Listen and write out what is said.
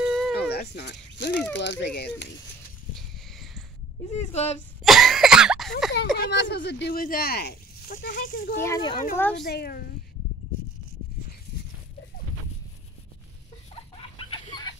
Oh, that's not. Look at these gloves they gave me. You see these gloves? What the heck am I supposed to do with that? What the heck is going on Do you have your own gloves? Over there?